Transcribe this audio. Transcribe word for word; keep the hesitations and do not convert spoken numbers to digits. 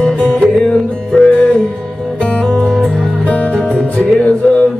Began to pray in tears of